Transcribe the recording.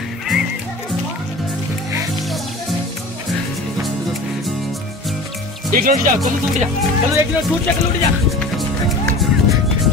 एक मिनट जा, कल्लू तू उठ जा, कल्लू एक मिनट उठ जा, कल्लू उठ जा।